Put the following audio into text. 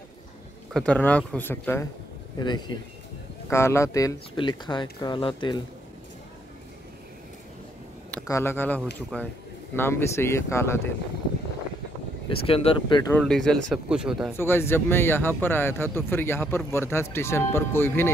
खतरनाक हो सकता है। ये देखिए काला तेल, इस पे लिखा है काला तेल, काला काला हो चुका है, नाम भी सही है काला तेल। इसके अंदर पेट्रोल डीजल सब कुछ होता है। सो गाइस जब मैं यहाँ पर आया था तो फिर यहाँ पर वर्धा स्टेशन पर कोई भी नहीं।